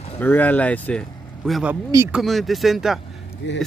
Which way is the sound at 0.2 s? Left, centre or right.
Centre.